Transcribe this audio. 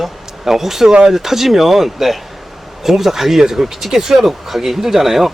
혹수가 이제 터지면 네. 공업사 가기 위해서 그렇게 집게 수야로 가기 힘들잖아요.